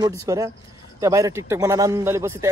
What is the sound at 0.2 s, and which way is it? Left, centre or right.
A man's voice, centre.